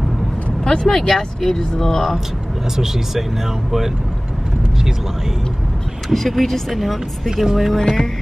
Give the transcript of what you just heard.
Plus my gas gauge is a little off. That's what she's saying now, but she's lying. Should we just announce the giveaway winner?